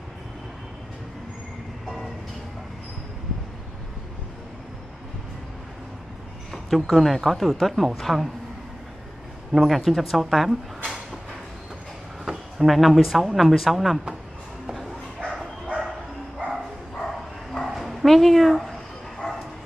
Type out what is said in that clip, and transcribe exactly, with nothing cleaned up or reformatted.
Chung cư này có từ Tết Mậu Thân năm một nghìn chín trăm sáu mươi tám, hôm nay năm mươi sáu, năm mươi sáu năm. Meow.